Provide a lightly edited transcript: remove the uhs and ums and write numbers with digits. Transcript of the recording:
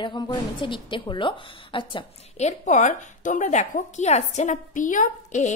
এরকম করে নিচে লিখতে হলো। আচ্ছা, এরপর তোমরা দেখো কি আসছে না, P of A.